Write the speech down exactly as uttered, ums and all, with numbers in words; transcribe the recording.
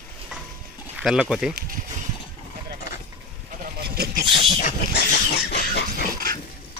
తెల్ల కోతి.